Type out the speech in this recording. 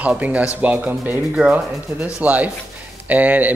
Helping us welcome baby girl into this life. And it